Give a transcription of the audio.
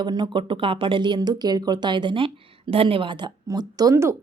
ಕೊಟ್ಟು ಕಾಪಾಡಲಿ ಎಂದು ಕೇಳ್ಕೊಳ್ತಾ ಇದ್ದೇನೆ. ಧನ್ಯವಾದ. ಮತ್ತೊಂದು.